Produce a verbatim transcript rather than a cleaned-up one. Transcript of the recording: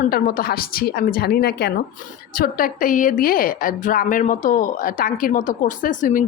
ঘন্টার মতো হাসছি, আমি জানি না কেন। ছোট্ট একটা ইয়ে দিয়ে ড্রামের মতো, টাঙ্কির মতো করছে সুইমিং।